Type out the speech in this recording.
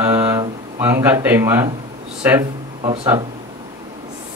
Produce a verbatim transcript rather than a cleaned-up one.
Mengangkat tema Save or Sub.